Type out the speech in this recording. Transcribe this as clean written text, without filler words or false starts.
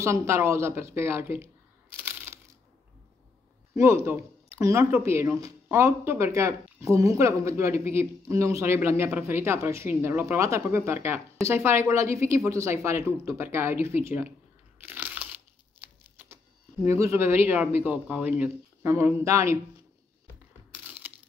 Santa Rosa, per spiegarci. Voto, un 8 pieno. 8 perché comunque la confettura di fichi non sarebbe la mia preferita a prescindere. L'ho provata proprio perché se sai fare quella di fichi forse sai fare tutto, perché è difficile. Il mio gusto preferito è la albicocca, quindi siamo lontani.